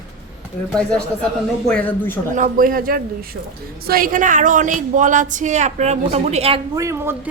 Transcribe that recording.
এর প্রাইস আসতেছে আপনার 90,200 টাকা। 90,200। সো এখানে আরো অনেক বল আছে, আপনারা মোটামুটি এক ভরির মধ্যে।